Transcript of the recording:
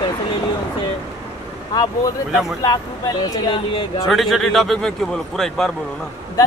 पैसे ले लिए उनसे। हाँ बोल रहे 10 लाख रुपए ले लिए, छोटी छोटी टॉपिक में क्यों बोलो, पूरा एक बार बोलो ना।